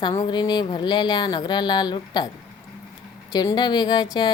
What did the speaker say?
सामुग्रीने भरलेल्या नगराला लुटतात. चंडवेगाच्या.